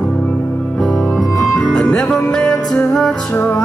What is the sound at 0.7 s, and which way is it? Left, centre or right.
Music, centre.